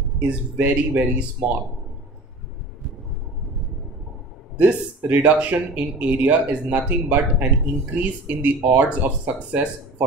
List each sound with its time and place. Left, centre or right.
0.6 s speech: right
4.6 s speech: right